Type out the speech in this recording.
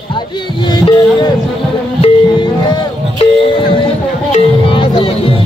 Adịghị.